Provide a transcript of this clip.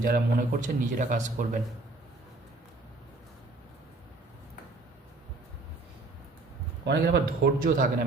যারা মনে করছেন নিজেরা কাজ করবেন। অনেকের আবার ধৈর্য থাকে না।